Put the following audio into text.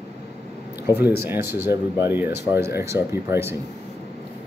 Hopefully this answers everybody as far as XRP pricing.